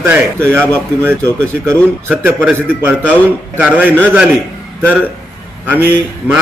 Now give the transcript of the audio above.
आहे. तर या बाबतीमध्ये चौकशी करून सत्य परिस्थिती पडताळून कारवाई न झाली तर आम्ही.